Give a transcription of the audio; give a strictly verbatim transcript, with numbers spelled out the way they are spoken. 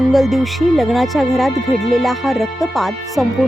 मंगल दिवशी लग्नाच्या घरात घडलेला हा रक्तपात संपूर्ण.